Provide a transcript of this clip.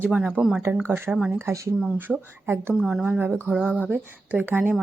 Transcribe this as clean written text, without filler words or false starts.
বানাবো মাটন কষা, মানে খাসির মাংস, একদম নর্মালভাবে ঘরোয়াভাবে। তো এখানে।